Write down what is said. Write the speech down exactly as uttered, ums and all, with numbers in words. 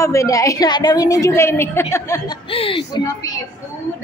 Beda. Ada Winnie juga ini. Bu Novi itu.